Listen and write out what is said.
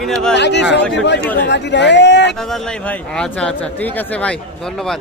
আচ্ছা আচ্ছা, ঠিক আছে ভাই, ধন্যবাদ।